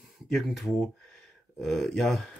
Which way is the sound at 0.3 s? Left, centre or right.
Centre.